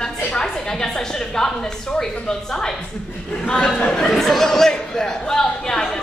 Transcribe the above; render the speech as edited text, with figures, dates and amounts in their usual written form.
That's surprising. I guess I should have gotten this story from both sides. It's a little late for that. Well, yeah, I guess.